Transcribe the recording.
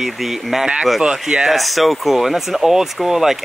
The MacBook. MacBook, yeah. That's so cool. And that's an old school like